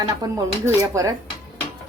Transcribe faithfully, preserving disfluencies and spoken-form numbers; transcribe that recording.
आपण मळून घेऊया परत.